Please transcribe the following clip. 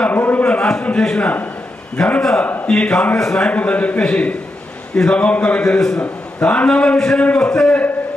రోడ్లు కూడా నాశనం చేసిన ఘనత ఈ కాంగ్రెస్ నాయకులు అని చెప్పేసి ఈ సభాముఖంగా తెలుస్తున్నాం. తాండాల విషయానికి వస్తే